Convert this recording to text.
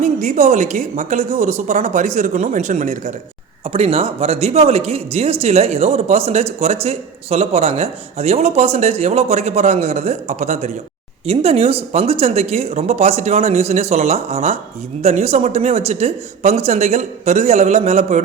தீபாவளிக்கு மக்களுக்கு ஒரு சூப்பரான பரிசு இருக்குன்னு மென்ஷன் பண்ணியிருக்காரு. அப்படின்னா வர தீபாவளிக்கு ஜிஎஸ்டியில் ஏதோ ஒரு பர்சன்டேஜ் குறைச்சி சொல்ல போகிறாங்க. அது எவ்வளோ பர்சன்டேஜ், எவ்வளோ குறைக்க போகிறாங்கிறது அப்போ தான் தெரியும். இந்த நியூஸ் பங்குச்சந்தைக்கு ரொம்ப பாசிட்டிவான நியூஸ்னே சொல்லலாம். ஆனால் இந்த நியூஸை மட்டுமே வச்சுட்டு பங்குச்சந்தைகள் பெரிய அளவில் மேலே போயிடும்.